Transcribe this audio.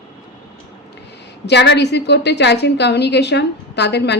যারা রিসিভ করতে চাইছেন কমিউনিকেশান, তাদের।